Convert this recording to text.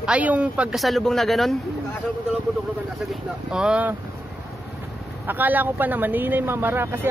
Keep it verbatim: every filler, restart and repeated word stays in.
Ay, yung pagkasalubong na ganon? Pagkakasalubong dalawang bundok na nasa gitna. Ah. Akala ko pa naman, yun ay Mamara kasi.